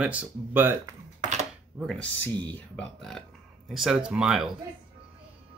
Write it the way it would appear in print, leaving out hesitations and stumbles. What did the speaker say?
But we're gonna see about that. They said it's mild.